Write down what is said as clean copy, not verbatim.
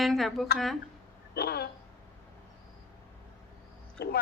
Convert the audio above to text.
นค่ะปู่คะ เพิ่นว่